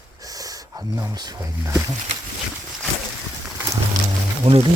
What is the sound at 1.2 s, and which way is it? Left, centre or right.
Speech, right.